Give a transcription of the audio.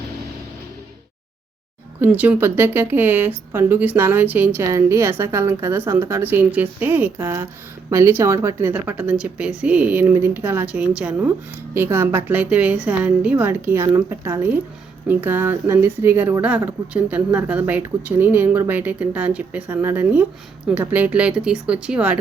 కొంచెం పొద్దెక్కాకే పండుగకి స్నానం అయితే చేయించానండి. వేసవకాలం కదా, సందకాడ చేయించేస్తే ఇక మళ్ళీ చెమట పట్టి నిద్ర పట్టదని చెప్పేసి 8ంటికి అలా చేయించాను. ఇక బట్టలు అయితే వేసానండి, వాడికి అన్నం పెట్టాలి. ఇంకా నందిశ్రీ గారు కూడా అక్కడ కూర్చొని తింటున్నారు కదా బయట కూర్చొని, నేను కూడా బయటే తింటా అని చెప్పేసి అన్నాడని ఇంకా ప్లేట్లు అయితే తీసుకొచ్చి వాడి.